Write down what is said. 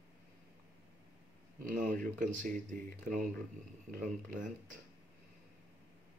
Now you can see the ground rump length.